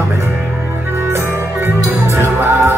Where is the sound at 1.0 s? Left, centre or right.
Right.